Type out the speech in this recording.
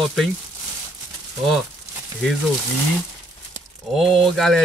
Top, hein? Ó, resolvi. Ó, galera.